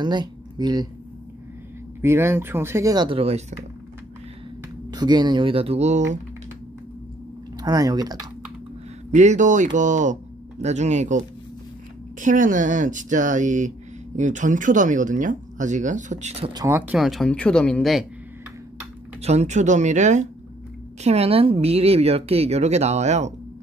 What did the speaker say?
근데 밀은 총 3개가 들어가 있어요. 2개는 여기다 두고 하나는 여기다가. 밀도 이거 나중에 이거 캐면은 진짜 이 전초더미거든요. 아직은 정확히 말하면 전초더미인데, 전초더미를 캐면은 밀이 여러 개 나와요.